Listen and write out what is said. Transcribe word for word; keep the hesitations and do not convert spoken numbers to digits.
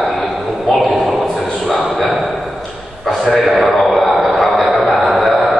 Molte informazioni su Lambda. Passerei la parola a Claudia Callanda.